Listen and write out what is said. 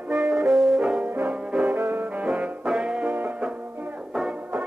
(no speech)